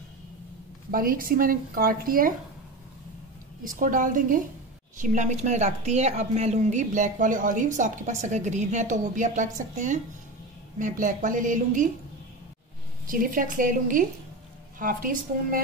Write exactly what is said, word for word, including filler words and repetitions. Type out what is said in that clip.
बारीक सी मैंने काट लिया है, इसको डाल देंगे। शिमला मिर्च मैंने रख दी है। अब मैं लूँगी ब्लैक वाले ऑलिव्स। आपके पास अगर ग्रीन है तो वो भी आप रख सकते हैं, मैं ब्लैक वाले ले लूँगी। चिली फ्लेक्स ले लूँगी हाफ टी स्पून मैं।